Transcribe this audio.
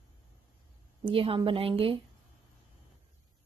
ये हम बनाएंगे।